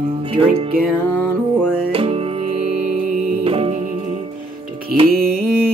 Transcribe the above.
Drinking away to keep.